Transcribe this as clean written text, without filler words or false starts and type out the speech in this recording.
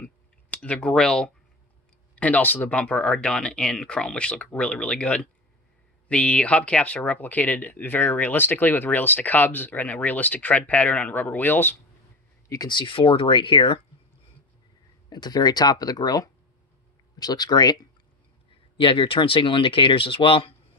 The grille and also the bumper are done in chrome, which look really, really good. The hubcaps are replicated very realistically with realistic hubs and a realistic tread pattern on rubber wheels. You can see Ford right here at the very top of the grille, which looks great. You have your turn signal indicators as well.